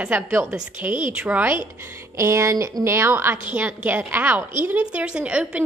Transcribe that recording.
As I've built this cage, right? And now I can't get out. Even if there's an open